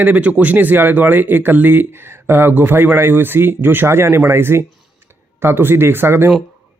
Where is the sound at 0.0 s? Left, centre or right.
Right.